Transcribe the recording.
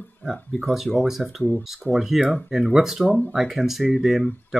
Because you always have to scroll here. In WebStorm, I can see them.